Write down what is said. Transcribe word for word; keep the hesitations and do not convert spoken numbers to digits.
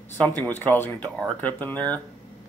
Something was causing it to arc up in there.